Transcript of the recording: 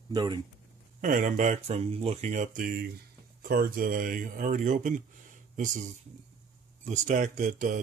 Noting. All right, I'm back from looking up the cards that I already opened. This is the stack that